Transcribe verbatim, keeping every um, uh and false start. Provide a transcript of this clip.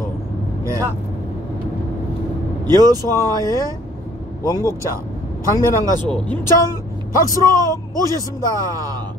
네. 여수화의 원곡자 박면환 가수 힘찬 박수로 모시겠습니다.